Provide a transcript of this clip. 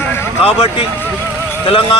కాబట్టి తెలంగాణ.